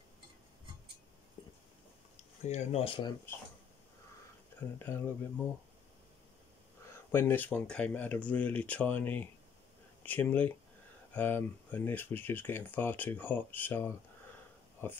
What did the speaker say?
Yeah, nice lamps. Turn it down a little bit more. When this one came, it had a really tiny chimney, and this was just getting far too hot, so I